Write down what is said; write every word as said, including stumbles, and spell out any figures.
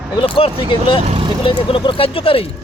এগুলো করছে কি? এগুলো এগুলো এগুলো পুরো কার্যকারী।